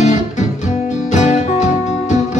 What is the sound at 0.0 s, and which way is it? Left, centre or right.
Music, left.